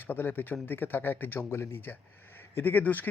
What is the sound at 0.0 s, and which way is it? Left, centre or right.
Speech, left.